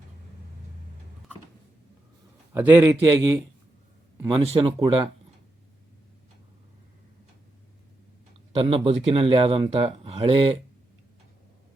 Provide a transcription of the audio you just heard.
ಅದೇ ರೀತಿಯಾಗಿ ಮನುಷ್ಯನು ಕೂಡ ತನ್ನ ಬದುಕಿನಲ್ಲಿ ಆದಂಥ ಹಳೆಯ.